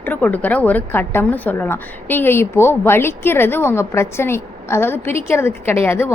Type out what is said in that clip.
கொடுக்குற ஒரு கட்டம்னு சொல்லலாம். நீங்கள் இப்போது வலிக்கிறது உங்கள் பிரச்சனை, அதாவது பிரிக்கிறதுக்கு கிடையாது.